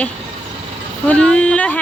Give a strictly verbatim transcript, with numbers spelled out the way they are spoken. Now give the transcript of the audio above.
Full.